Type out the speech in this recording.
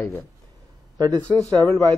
है। The distance travelled by